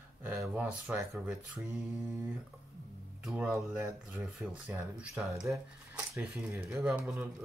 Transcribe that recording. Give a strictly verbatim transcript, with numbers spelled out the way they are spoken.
One Striker ve three Dura-Lead Refills, yani üç tane de refill veriyor. Ben bunu.